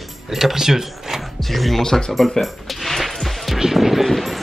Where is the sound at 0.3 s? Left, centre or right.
Centre.